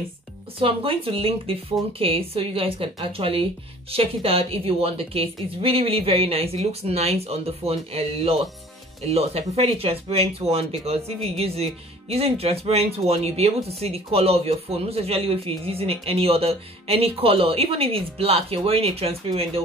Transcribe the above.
So I'm going to link the phone case so you guys can actually check it out if you want the case. It's really, really very nice. It looks nice on the phone a lot, a lot. I prefer the transparent one because if you use it using transparent one, you'll be able to see the color of your phone, most especially if you're using any color. Even if it's black, you're wearing a transparent,